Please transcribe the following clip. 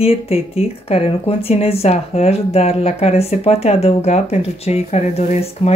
Dietetic, care nu conține zahăr, dar la care se poate adăuga pentru cei care doresc mai